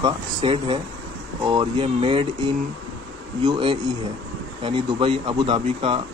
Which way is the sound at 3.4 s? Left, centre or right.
Centre.